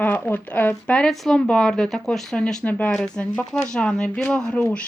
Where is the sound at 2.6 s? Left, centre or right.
Centre.